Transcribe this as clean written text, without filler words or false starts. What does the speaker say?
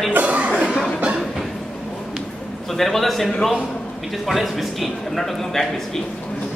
So there was a syndrome which is called as whiskey. I'm not talking of that whiskey.